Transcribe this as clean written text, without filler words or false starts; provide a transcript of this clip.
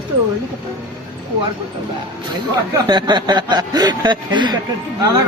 তো হেলিকপ্টার কুয়ার কথা না, হেলিকপ্টার।